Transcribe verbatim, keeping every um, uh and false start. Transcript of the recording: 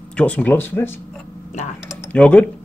Do you want some gloves for this? Nah. You're good?